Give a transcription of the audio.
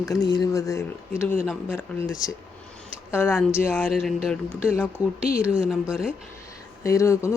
வந்து 20 நம்பர் விழுந்துச்சு. அதாவது 5 6 2 அப்படின்னு போட்டு எல்லாம் கூட்டி 20 நம்பரு. 20க்கு வந்து.